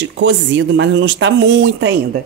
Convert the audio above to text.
Cozido, mas não está muito ainda.